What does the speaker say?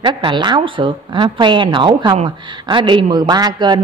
Rất là láo xược, phe nổ không à. Đi 13 kênh.